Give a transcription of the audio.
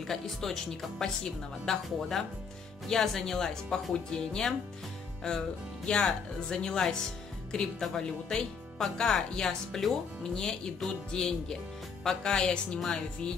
Источников пассивного дохода. Я занялась похудением, я занялась криптовалютой. Пока я сплю, мне идут деньги. Пока я снимаю видео.